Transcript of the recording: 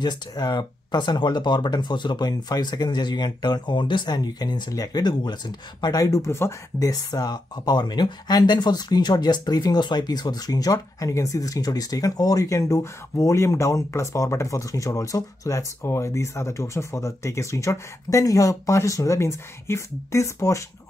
Just press and hold the power button for 0.5 seconds, just you can turn on this and you can instantly activate the Google Assistant. But I do prefer this power menu. And then for the screenshot, just three finger swipe is for the screenshot, and you can see the screenshot is taken, or you can do volume down plus power button for the screenshot also. So that's these are the two options for the take a screenshot. Then we have partial screenshot. That means if this portion